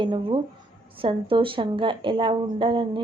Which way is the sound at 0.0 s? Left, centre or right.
Centre.